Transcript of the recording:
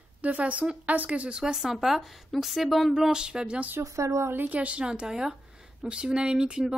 De façon à ce que ce soit sympa. Donc ces bandes blanches, il va bien sûr falloir les cacher à l'intérieur. Donc si vous n'avez mis qu'une bande